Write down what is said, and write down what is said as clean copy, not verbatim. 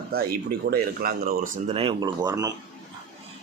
இப்படி கூட இருக்கலாங்கிற ஒரு சிந்தனை உங்களுக்கு வரணும்.